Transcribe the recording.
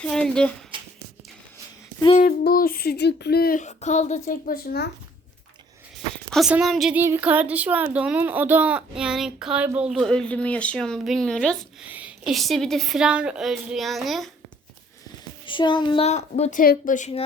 Öldü. Ve bu sucuklu kaldı tek başına. Hasan amca diye bir kardeşi vardı onun. O da yani kayboldu, öldü mü yaşıyor mu bilmiyoruz. İşte bir de Firar öldü yani. Şu anda bu tek başına.